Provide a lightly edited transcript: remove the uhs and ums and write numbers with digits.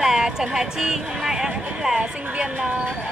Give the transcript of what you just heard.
Là Trần Hà Chi, hôm nay em cũng là sinh viên.